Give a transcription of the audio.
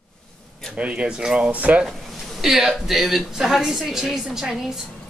Okay, you guys are all set? Yeah, David. So how do you say cheese in Chinese?